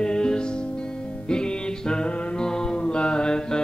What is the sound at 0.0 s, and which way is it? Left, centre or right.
Music, centre.